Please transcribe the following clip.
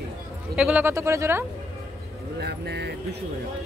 এগুলো কত করে জোড়া? এগুলো আপনার 200 করে।